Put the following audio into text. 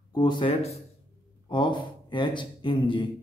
Cosets of H in G.